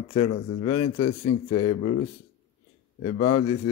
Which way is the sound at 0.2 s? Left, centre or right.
Left.